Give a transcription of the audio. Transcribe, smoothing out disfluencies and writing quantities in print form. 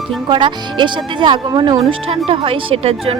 করা, এর সাথে যে আগমনী অনুষ্ঠানটা হয় সেটার জন্য।